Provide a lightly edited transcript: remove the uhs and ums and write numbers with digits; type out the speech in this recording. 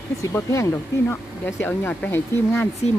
คือสิบ่แพงดอกติเนาะ เดี๋ยวสิเอายอดไปให้ทีมงานซิม